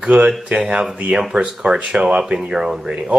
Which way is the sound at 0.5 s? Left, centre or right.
Centre.